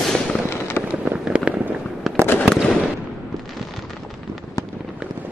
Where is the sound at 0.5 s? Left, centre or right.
Left.